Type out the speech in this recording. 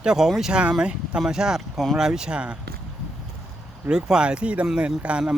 เจ้าของวิชาไหมธรรมชาติของรายวิชา หรือฝ่ายที่ดำเนินการอำ